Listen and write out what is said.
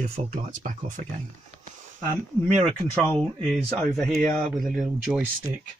Fog lights back off again. Mirror control is over here with a little joystick.